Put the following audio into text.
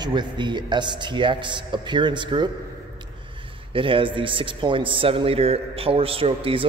With the STX appearance group. It has the 6.7 liter Powerstroke diesel.